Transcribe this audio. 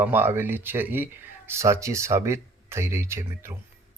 આવેલી છે એ સાચી સાબિત થઈ રહી છે મિત્રો.